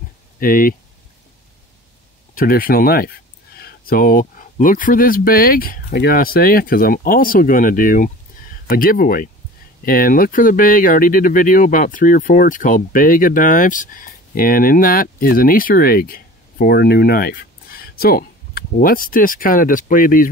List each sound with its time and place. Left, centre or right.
0.4 s speech: left
2.3 s speech: left